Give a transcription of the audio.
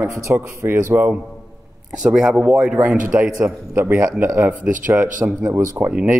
Photography as well. So we have a wide range of data that we had for this church, something that was quite unique.